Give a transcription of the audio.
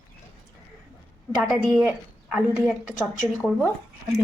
ডাঁটা দিয়ে আলু দিয়ে একটা চচ্চড়ি করব।